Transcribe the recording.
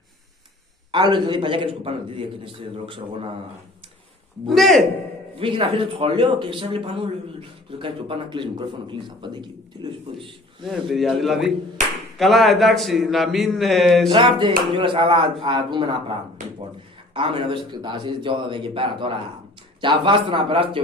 Άλλο δηλαδή παλιά κάνεις κοπάνα, δηλαδή έκανες εδώ, ξέρω εγώ να. Ναι! Πήγες να φύγεις από το σχολείο και σε έβλεπαν όλοι. Το κάνεις κοπάνα, κλείσεις μικρόφωνο, κλείσεις τα πάντα και τελείωσε η υπόθεση. Ναι, παιδιά, δηλαδή. Καλά, εντάξει, να μην. Γράφτε κιόλας, αλλά ας πούμε ένα πράγμα. Λοιπόν, άμα να δώσεις εξετάσεις, δυο εκεί πέρα τώρα. Διαβάστε να περάσετε.